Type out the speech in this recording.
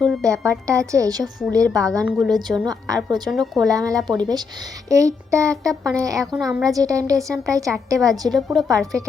ব্যাপারটা আছে এইসব ফুলের বাগানগুলোর জন্য, আর প্রচণ্ড খোলামেলা পরিবেশ। এইটা একটা মানে এখন আমরা যে টাইমটা এসেছিলাম প্রায় 4টে বাজছিল, পুরো পারফেক্ট।